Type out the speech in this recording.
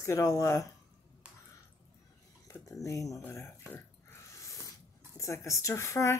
I'll put the name of it after. It's like a stir fry.